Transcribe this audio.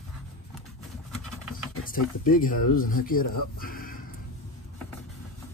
Let's take the big hose and hook it up.